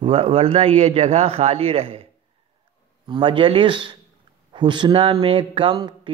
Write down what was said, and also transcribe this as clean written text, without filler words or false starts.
वरना ये जगह खाली रहे। मजलिस हुस्ना में कम।